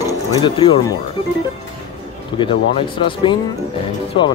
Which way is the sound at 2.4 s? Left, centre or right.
Centre.